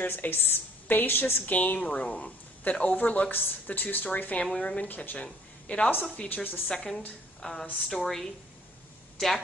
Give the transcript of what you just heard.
A spacious game room that overlooks the two-story family room and kitchen. It also features a second story deck.